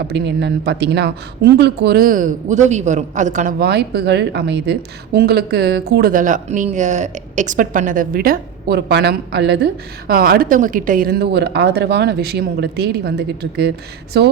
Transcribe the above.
அப்படின்னு என்னன்னு பார்த்தீங்கன்னா, உங்களுக்கு ஒரு உதவி வரும். அதுக்கான வாய்ப்புகள் அமையுது. உங்களுக்கு கூடுதலாக நீங்கள் எக்ஸ்பெக்ட் பண்ணதை விட ஒரு பணம் அல்லது அடுத்தவங்க கிட்ட இருந்து ஒரு ஆதரவான விஷயம் உங்களை தேடி வந்துக்கிட்டு இருக்கு. ஸோ.